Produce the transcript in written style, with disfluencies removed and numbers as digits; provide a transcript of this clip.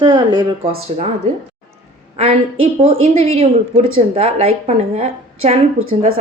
Labour cost தான் அது. And இப்போது இந்த வீடியோ உங்களுக்கு பிடிச்சிருந்தா லைக் பண்ணுங்கள், சேனல் பிடிச்சிருந்தா.